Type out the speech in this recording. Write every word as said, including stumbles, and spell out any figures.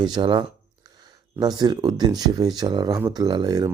চালা নাসির উদ্দিন সিপাহী চালা রহমতুল্লাহ এর।